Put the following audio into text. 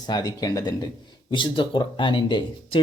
സാധിക്കേണ്ടതുണ്ട്. വിശുദ്ധ ഖുർആനിന്റെ.